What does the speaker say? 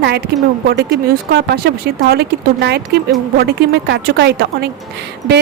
Night cream এবং body cream use করার পাশাপাশি, তাহলে কিন্তু নাইট ক্রিম এবং বডি ক্রিমের কার্যকারিতা অনেক বেড়ে।